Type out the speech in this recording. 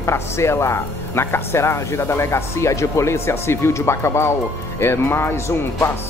Pra cela, na carceragem da Delegacia de Polícia Civil de Bacabal. É mais um passo.